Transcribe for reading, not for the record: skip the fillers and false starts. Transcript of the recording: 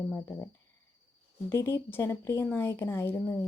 മാധവൻ. ദിലീപ് ജനപ്രിയ നായകനായിരുന്നുവെങ്കിലും.